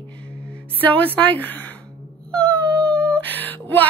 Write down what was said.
So it's like, oh, why?